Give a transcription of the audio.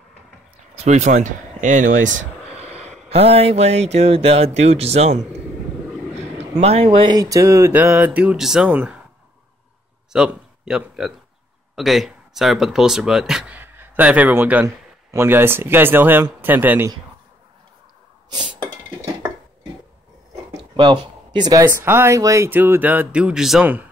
It's really fun. Anyways, highway to the Dude Zone. My way to the Dude Zone. So, yep. Okay, sorry about the poster, but it's my favorite one gun. One, guys. If you guys know him, Tenpenny. Well, peace, guys. Highway to the Dude Zone.